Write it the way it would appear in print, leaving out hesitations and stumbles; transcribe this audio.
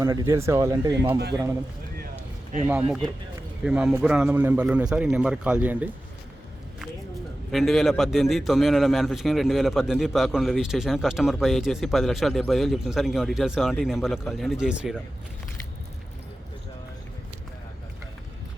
మన డీటెయిల్స్ కావాలంటే ఈ మా ముగ్గురు అన్నదమ్ముల నెంబర్లు ఉన్నాయి సార్. ఈ నెంబర్కి కాల్ చేయండి. 2018 9వ నెల మ్యానుఫ్యాక్చరింగ్, 2018 11 registration. Customer price వచ్చేసి 10,70,000 చెప్తుంది సార్. ఇంకేమైనా డీటెయిల్స్ కావాలంటే ఈ నెంబర్లో కాల్ చేయండి. జై శ్రీరామ్.